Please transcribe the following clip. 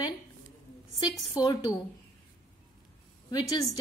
642, which is